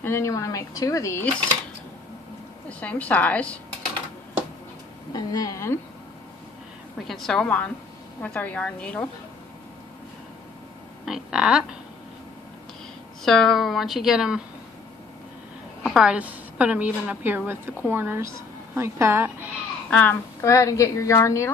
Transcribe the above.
And then you want to make two of these the same size, and then we can sew them on with our yarn needle like that. So once you get them, I'll probably just put them even up here with the corners like that. Go ahead and get your yarn needle.